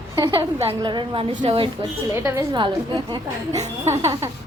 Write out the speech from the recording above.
ব্যাঙ্গালোরের মানুষরা ওয়েট করছিল, এটা বেশ ভালো।